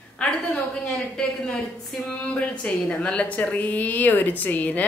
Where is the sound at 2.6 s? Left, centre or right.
Centre.